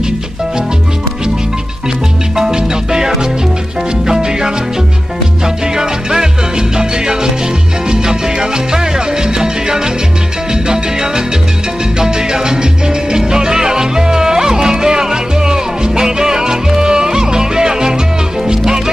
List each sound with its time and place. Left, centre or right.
2.3 s music: centre
7.9 s salsa music: right